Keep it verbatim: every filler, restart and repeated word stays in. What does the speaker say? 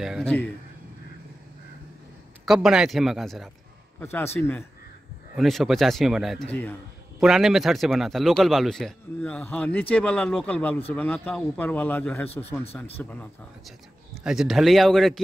जाएगा। जी। कब बनाए थे मकान सर आप? पचासी में। उन्नीस सौ पचासी में बनाए थे। जी हाँ। पुराने मेथड से बना था, लोकल बालू से? हाँ, नीचे वाला लोकल बालू से बना था, ऊपर वाला जो है सो सोन सैंड से बना था। अच्छा अच्छा अच्छा ढलैया वगैरह।